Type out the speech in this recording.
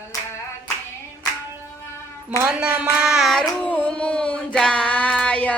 મન મારું મૂંઝાય.